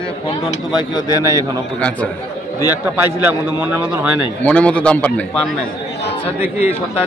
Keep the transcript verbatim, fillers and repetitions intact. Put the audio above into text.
Phone tone তো ভাই কেউ দেয় নাই এখনো পর্যন্ত। আচ্ছা। দুই একটা পাইছিলাম, কিন্তু মনের মতন হয় নাই। মনের মতো দাম পান নাই। পান নাই। আচ্ছা, দেখি এই সপ্তাহে।